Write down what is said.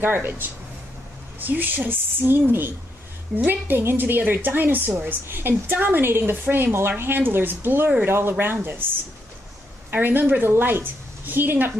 Garbage. You should have seen me, ripping into the other dinosaurs and dominating the frame while our handlers blurred all around us. I remember the light heating up.